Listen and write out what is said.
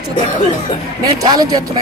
నేను ఛాలెంజ్ చేస్తున్నా.